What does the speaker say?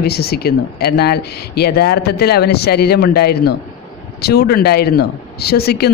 വിശ്വസിക്കുന്നു. എന്നാൽ യഥാർത്ഥത്തിൽ അവന് ശരീരമുണ്ടായിരുന്നു, ചൂടുണ്ടായിരുന്നു, ശ്വസിക്കുന്നു.